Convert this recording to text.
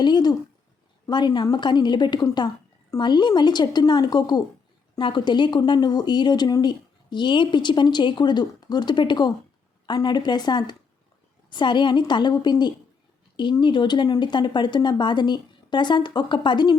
తెలియదు. వారి నమ్మకాన్ని నిలబెట్టుకుంటా. మళ్ళీ మళ్ళీ చెప్తున్నా అనుకోకు. నాకు తెలియకుండా నువ్వు ఈ రోజు నుండి ఏ పిచ్చి పని చేయకూడదు, గుర్తుపెట్టుకో అన్నాడు ప్రశాంత్. సరే అని తల ఊపింది. ఇన్ని రోజుల నుండి తను పడుతున్న బాధని ప్రశాంత్ ఒక్క 10